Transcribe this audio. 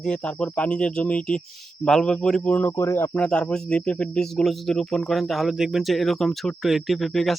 দিয়ে তারপর পানি দিয়ে জমিটি ভালোভাবে পরিপূর্ণ করে আপনারা তারপর যদি পেঁপের বীজগুলো যদি রোপণ করেন, তাহলে দেখবেন যে এরকম ছোট্ট একটি পেঁপে গাছ।